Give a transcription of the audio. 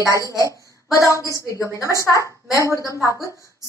डाली है, बताऊंगी इस वीडियो में। नमस्कार, मैं हूं रिदम ठाकुर।